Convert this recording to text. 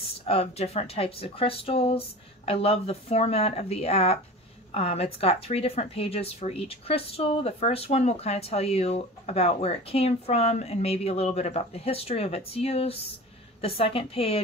Of different types of crystals. I love the format of the app. It's got three different pages for each crystal. The first one will kind of tell you about where it came from and maybe a little bit about the history of its use. The second page